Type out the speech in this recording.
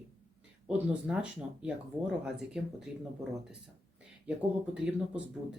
Однозначно, як ворога, з яким потрібно боротися, якого потрібно позбутися.